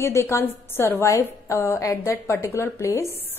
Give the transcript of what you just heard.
They can't survive at that particular place.